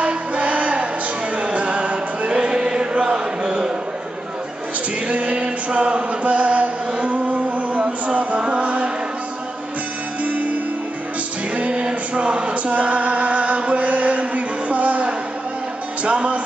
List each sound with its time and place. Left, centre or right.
0.0 s music: right
1.3 s chant: right; by 3.7 s centre
5.0 s chant: right
10.2 s music: right